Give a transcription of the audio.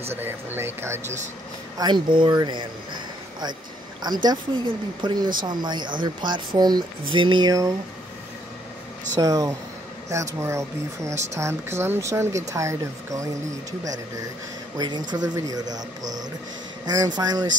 That I ever make. I'm bored, and I'm definitely going to be putting this on my other platform, Vimeo. So that's where I'll be for this time, because I'm starting to get tired of going into YouTube Editor, waiting for the video to upload, and then finally.